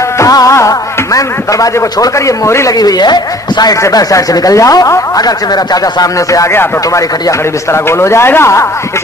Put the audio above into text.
मैं दरवाजे को छोड़कर, ये मोहरी लगी हुई है, साइड से बैक साइड से निकल जाओ। अगर से मेरा चाचा सामने से आ गया तो तुम्हारी खटिया खड़ी बिस्तरा गोल हो जाएगा।